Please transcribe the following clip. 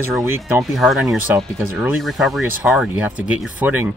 Or a week, don't be hard on yourself because early recovery is hard. You have to get your footing.